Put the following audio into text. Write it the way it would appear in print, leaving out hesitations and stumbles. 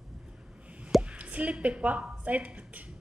Slick back과 side part.